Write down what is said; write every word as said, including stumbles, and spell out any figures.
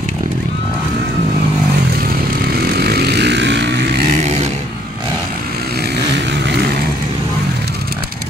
(no speech)